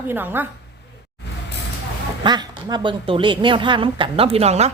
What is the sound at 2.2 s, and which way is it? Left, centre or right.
A woman's voice, centre.